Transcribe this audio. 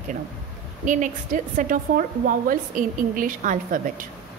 ഇനി next, set of all vowels in English alphabet.